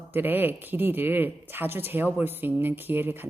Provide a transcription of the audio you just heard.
들의 길이를 자주 재어볼 수 있는 기회를.